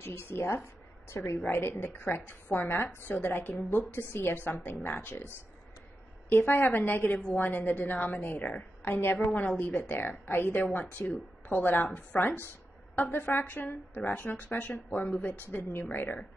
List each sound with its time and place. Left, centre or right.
0.0 s a woman's voice: left
6.2 s a woman's voice: left